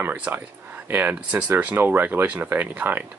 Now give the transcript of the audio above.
Side, and since there's no regulation of any kind.